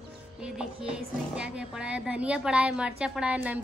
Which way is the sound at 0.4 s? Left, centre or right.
Centre.